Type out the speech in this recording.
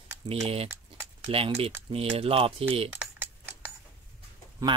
มี แรงบิดมีรอบที่ มาก